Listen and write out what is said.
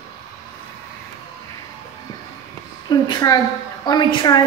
Let me try.